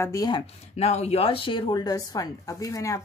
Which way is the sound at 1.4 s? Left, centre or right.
Left.